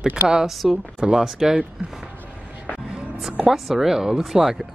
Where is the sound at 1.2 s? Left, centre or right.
Centre.